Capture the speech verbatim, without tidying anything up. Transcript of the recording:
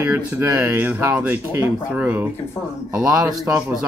Here today and how they came through. A lot of stuff was